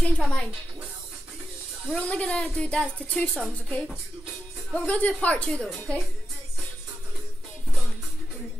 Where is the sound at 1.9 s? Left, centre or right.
Centre.